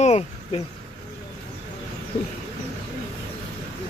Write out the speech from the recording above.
Oh.